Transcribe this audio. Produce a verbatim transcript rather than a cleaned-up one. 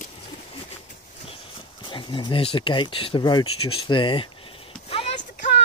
And then there's the gate, the road's just there. And there's the car.